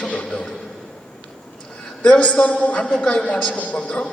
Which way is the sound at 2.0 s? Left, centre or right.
Left.